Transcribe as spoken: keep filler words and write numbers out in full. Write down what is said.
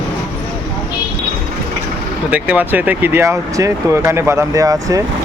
তো দেখতে পাচ্ছ এতে কি দেওয়া হচ্ছে। তো এখানে বাদাম দেওয়া আছে।